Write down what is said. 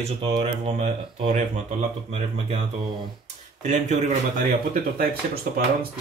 Το ρεύμα, το laptop με ρεύμα και να το τελειώνει πιο γρήγορα μπαταρία. Οπότε το Type-C προς το παρόν.